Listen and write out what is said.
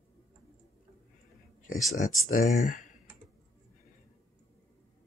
Okay, so that's there.